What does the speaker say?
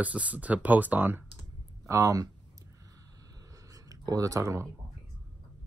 To post on. What was I talking about?